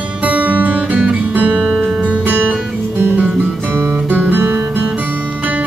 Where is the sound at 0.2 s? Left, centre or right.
Right.